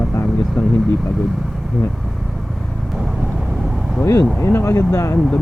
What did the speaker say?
Batangas nang hindi pagod. So yun, ayun ang kagandahan.